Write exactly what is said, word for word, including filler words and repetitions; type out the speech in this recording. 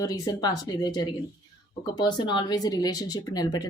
Recent పాస్ట్లో ఇదే జరిగింది. ఒక person always relationship నిలబెట్టడానికి.